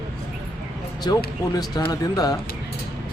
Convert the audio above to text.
Chowk police ಠಾಣದಿಂದ.